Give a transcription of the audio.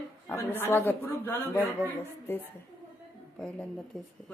आपलं स्वागत. सुखरूप झालं. बस बस बस, तेच आहे, पहिल्यांदा तेच आहे.